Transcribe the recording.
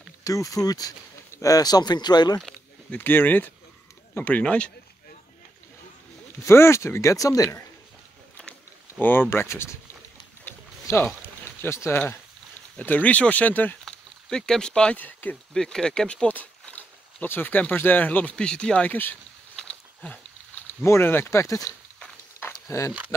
2 foot something trailer with gear in it. Oh, pretty nice. First we get some dinner or breakfast. So just at the resource center, big camp spot, big camp spot. Lots of campers there, a lot of PCT hikers. More than expected. And